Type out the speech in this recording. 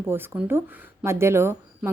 పోసుకుంటూ మధ్యలో.